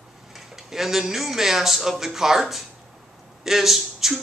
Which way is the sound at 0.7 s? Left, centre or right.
Centre.